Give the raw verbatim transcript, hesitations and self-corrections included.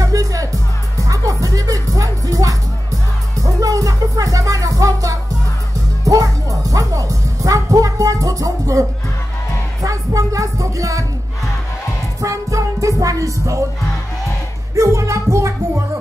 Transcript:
Me get, I go for the big twenty-one. Round up my friend, the man I come back. Portmore, come on. From Portmore to Jungle. From Spanglass to Garden. From town to Spanish Town. The whole of Portmore.